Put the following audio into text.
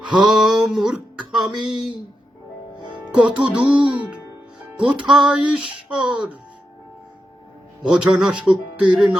হা মূর্খামি, কত দূর, কোথায় ঈশ্বর? অজানা শক্তির।